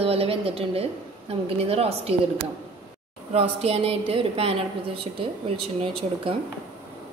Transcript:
അതുപോലെ വെന്തിട്ടുണ്ട്. നമുക്കിനി ഇത് റോസ്റ്റ് ചെയ്തെടുക്കാം. റോസ്റ്റ് ചെയ്യാനായിട്ട് ഒരു പാൻ അടുപ്പത്ത് വെച്ചിട്ട് വെളിച്ചെണ്ണ ഒഴിച്ച് കൊടുക്കാം.